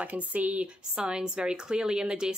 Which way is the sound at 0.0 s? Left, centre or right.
Right.